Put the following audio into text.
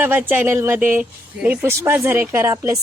चॅनलमध्ये मी पुष्पा झरेकर आपले.